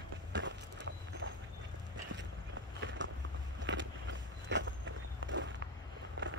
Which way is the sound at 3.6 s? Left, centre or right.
Right.